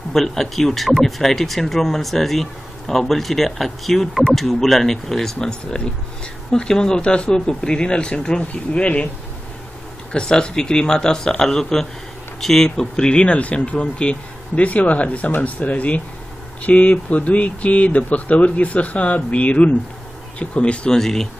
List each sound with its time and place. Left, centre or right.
0.1 s speech: centre; by 9.1 s left
10.1 s speech: centre
21.0 s speech: centre